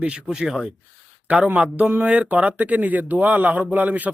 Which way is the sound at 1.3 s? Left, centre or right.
Right.